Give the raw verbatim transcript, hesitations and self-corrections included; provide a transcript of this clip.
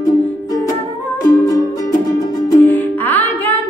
La, la, la. I got